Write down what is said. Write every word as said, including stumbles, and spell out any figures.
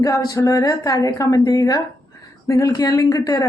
ആവശ്യമുള്ളവർ താഴെ കമൻറ്റ് ചെയ്യുക. നിങ്ങൾക്ക് ഞാൻ ലിങ്ക് ഇട്ട് തരാം.